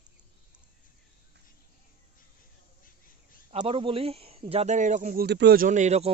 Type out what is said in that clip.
আবারও বলি, যাদের এরকম গুলতি প্রয়োজন, এরকম।